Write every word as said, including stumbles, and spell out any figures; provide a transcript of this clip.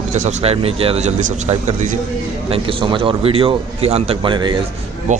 अभी तक सब्सक्राइब नहीं किया है तो जल्दी सब्सक्राइब कर दीजिए। Thank you so much. और वीडियो के अंत तक बने रहिए। बहुत।